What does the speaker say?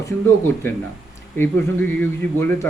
পছন্দও করতেন না। এই প্রসঙ্গে কিছু কিছু বলে।